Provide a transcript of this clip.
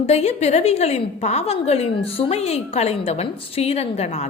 முந்தைய பிறவிகளின் பாவங்களின் சுமையை களைந்தவன் ஸ்ரீரங்கநாதன்.